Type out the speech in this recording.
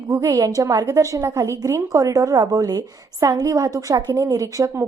घुगे यांच्या मार्गदर्शनाखाली green corridor राबवले. सांगली वाहतूक शाखेने निरीक्षक.